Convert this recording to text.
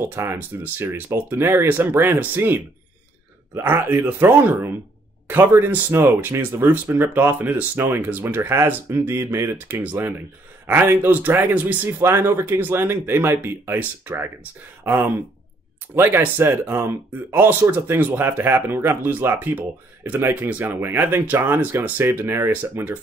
Times through the series, both Daenerys and Bran have seen the throne room covered in snow, which means the roof's been ripped off and it is snowing because winter has indeed made it to King's Landing. I think those dragons we see flying over King's Landing, they might be ice dragons. Like I said, all sorts of things will have to happen. We're going to have to lose a lot of people if the Night King is going to win. I think Jon is going to save Daenerys at Winterfell.